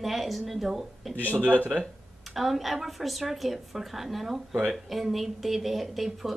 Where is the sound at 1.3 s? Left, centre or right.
Right.